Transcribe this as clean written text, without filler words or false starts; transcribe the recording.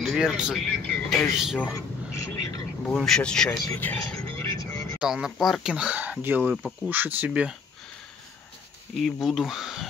Дверцы и все. Будем сейчас чай пить. Стал на паркинг, делаю покушать себе. И буду.